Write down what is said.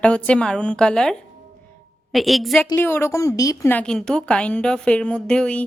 এটা হচ্ছে মারুন কালার, এক্স্যাক্টলি ওরকম ডিপ না, কিন্তু কাইন্ড অফ এর মধ্যে ওই।